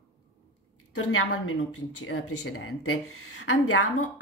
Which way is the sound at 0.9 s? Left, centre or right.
Left.